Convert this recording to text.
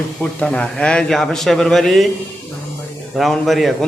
শিবপুর থানা। হ্যাঁ, যে হাফেজ সাহেবের বাড়ি ব্রাহ্মণবাড়িয়া। কোন?